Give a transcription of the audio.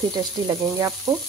Tasty लगेंगे आपको।